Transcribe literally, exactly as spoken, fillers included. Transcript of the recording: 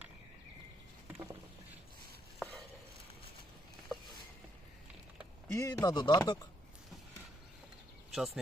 І на додаток часник.